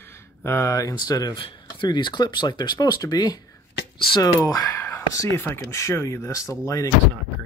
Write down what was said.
Instead of through these clips like they're supposed to be. So, let's see if I can show you this. The lighting's not great.